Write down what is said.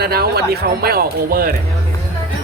แล้วนะวันนี้เขาไม่ออกโอเวอร์เนี่ย